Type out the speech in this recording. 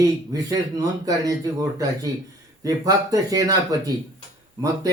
विशेष नोंद करण्याची गोष्ट अशी की फक्त सेनापती, मग ते.